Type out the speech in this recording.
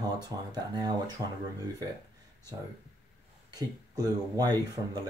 Hard time, about an hour trying to remove it. So keep glue away from the